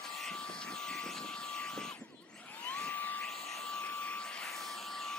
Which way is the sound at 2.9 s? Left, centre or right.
Left.